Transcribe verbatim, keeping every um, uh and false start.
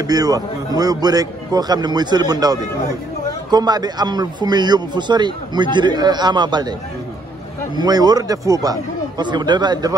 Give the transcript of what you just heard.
Biir wax muy bëre koo xam ne muy sël bu ndaw bi. Combat bi am fu muy yóbbu fu sori, muy Gris Ama Baldé. Mooy waru def faux pas parce que dafa dafa.